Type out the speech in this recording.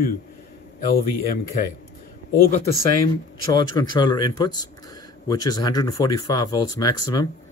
LVMK. All got the same charge controller inputs, which is 145 volts maximum.